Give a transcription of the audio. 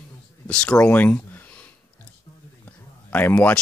The scrolling. I am watching.